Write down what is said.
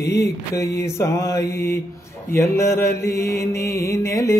ಸಿಖ್ ಇಸಾಯಿ ಎಲ್ಲರಲ್ಲಿ ನೀ ನೆಲೆ.